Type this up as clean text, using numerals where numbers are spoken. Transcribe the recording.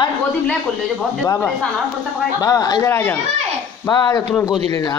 गोदी में ले को ले बहुत बाबा परेशान और बाबा इधर आ जाओ, बाबा आ जाओ, तुम्हें गोदी लेना।